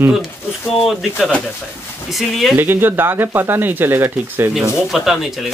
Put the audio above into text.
तो उसको दिक्कत आ जाता है, इसीलिए। लेकिन जो दाग है पता नहीं चलेगा ठीक से एकदम। नहीं, वो पता नहीं चलेगा।